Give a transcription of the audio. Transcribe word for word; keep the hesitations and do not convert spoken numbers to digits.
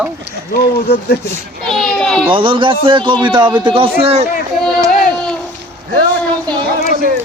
গজল গাচ্ছে, কবিতা আবৃত্তি করছে।